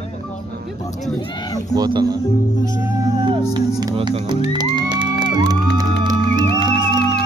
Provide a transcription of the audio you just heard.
Вот она. Вот она.